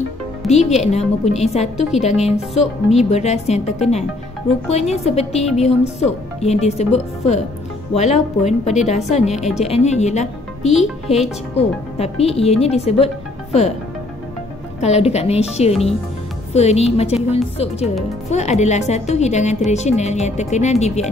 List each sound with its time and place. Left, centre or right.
0.5 s speech: left
14.8 s speech: left